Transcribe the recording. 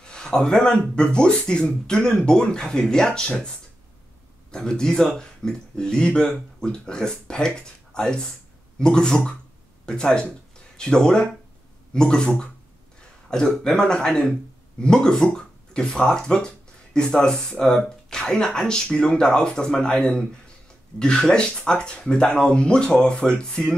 Aber wenn man bewusst diesen dünnen Bohnenkaffee wertschätzt, dann wird dieser mit Liebe und Respekt als Muckefuck bezeichnet. Ich wiederhole: Muckefuck. Also wenn man nach einem Muckefuck gefragt wird, ist das keine Anspielung darauf, dass man einen Geschlechtsakt mit deiner Mutter vollziehen.